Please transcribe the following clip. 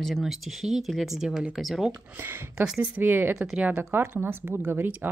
Земной стихии, Телец, Дева или Козерог. Как следствие, эта триада карт у нас будет говорить о